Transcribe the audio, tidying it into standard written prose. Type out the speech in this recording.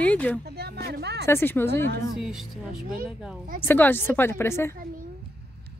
Vídeo? Você assiste meus vídeos? Assisto, acho bem legal. Você gosta? Você pode aparecer?